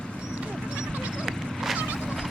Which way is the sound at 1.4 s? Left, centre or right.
Centre.